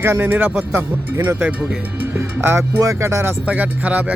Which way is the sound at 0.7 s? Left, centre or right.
Right.